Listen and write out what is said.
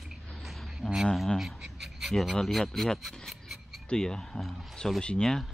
Ya lihat-lihat itu ya, solusinya.